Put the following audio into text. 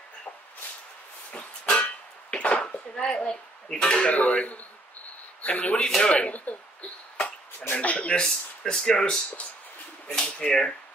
Should I, like... You can put that away. Emily, what are you doing? And then put this goes into here.